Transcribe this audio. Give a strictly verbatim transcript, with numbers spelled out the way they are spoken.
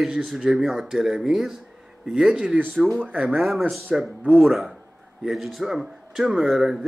Yeclisu cemi'u telamiz. Yeclisu emame sebbura. Yeclisu tüm öğrenciler.